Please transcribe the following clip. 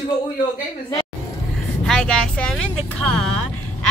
You got all your gaming stuff. Hi guys, so I'm in the car.